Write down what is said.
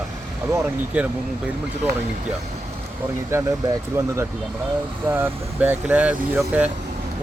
അത് ഉറങ്ങിക്കുകയാണ്, മൊബൈൽ വിളിച്ചിട്ട് ഉറങ്ങിക്കുക. ഉറങ്ങിയിട്ടാണ് ബാക്കിൽ വന്ന് തട്ടി. നമ്മുടെ ബാക്കിലെ വീലൊക്കെ.